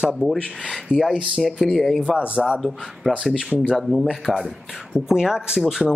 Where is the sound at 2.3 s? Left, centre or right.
Right.